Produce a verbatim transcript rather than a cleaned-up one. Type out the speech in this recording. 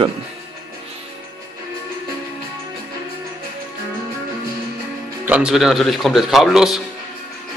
Können. Ganz wieder natürlich komplett kabellos.